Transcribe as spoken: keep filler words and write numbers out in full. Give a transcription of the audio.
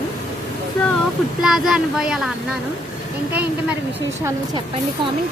So food plaza అని పోయి అలా అన్నాను. ఇంకా ఏంటి మరి విశేషాలు చెప్పండి, కామెంట్.